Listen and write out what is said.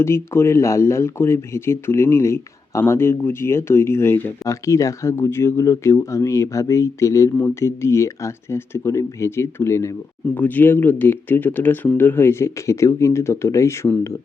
দিক করে লাল লাল করে ভেজে তুলে নিলেই আমাদের গুজিয়া তৈরি হয়ে যাবে। বাকি রাখা গুজিয়াগুলোকেও আমি এভাবেই তেলের মধ্যে দিয়ে আস্তে আস্তে করে ভেজে তুলে নেব। গুজিয়াগুলো দেখতেও যতটা সুন্দর হয়েছে, খেতেও কিন্তু ততটাই সুন্দর।